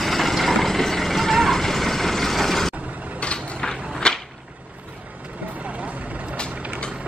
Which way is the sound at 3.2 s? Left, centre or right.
Left.